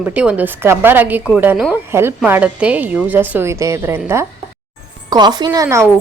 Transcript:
ಬಿಟ್ಟು ಒಂದು ಸ್ಕ್ರಬ್ಬರ್ ಆಗಿ ಕೂಡ ಹೆಲ್ಪ್ ಮಾಡುತ್ತೆ. ಯೂಸಸ್ಸು ಇದೆ ಇದರಿಂದ. ಕಾಫಿನ ನಾವು.